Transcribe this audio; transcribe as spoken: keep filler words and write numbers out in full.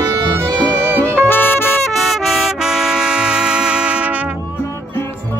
Ahora que